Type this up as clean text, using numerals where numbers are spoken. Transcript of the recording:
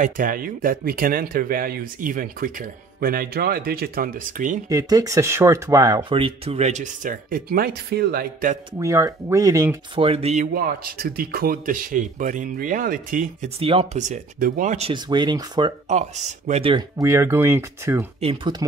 I tell you that we can enter values even quicker. When I draw a digit on the screen, it takes a short while for it to register. It might feel like that we are waiting for the watch to decode the shape, but in reality, it's the opposite. The watch is waiting for us, whether we are going to input